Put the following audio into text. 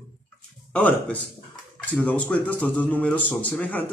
Ahora, pues, si nos damos cuenta, estos dos números son semejantes.